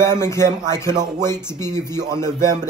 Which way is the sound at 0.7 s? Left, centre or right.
Centre.